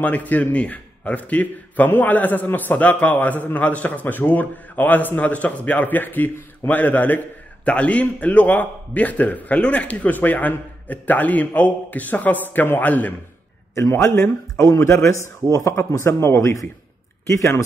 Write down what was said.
كثير منيح، عرفت كيف؟ فمو على أساس انه الصداقة أو على أساس انه هذا الشخص مشهور أو على أساس انه هذا الشخص بيعرف يحكي وما إلى ذلك. تعليم اللغة بيختلف. خلوني احكي لكم شوي عن التعليم أو كشخص كمعلم. المعلم أو المدرس هو فقط مسمى وظيفي. كيف يعني؟